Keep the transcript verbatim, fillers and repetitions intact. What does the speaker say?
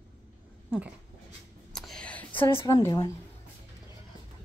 Okay. So that's what I'm doing.